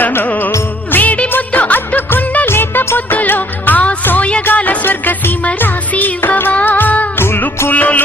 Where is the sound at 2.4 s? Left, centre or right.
Left.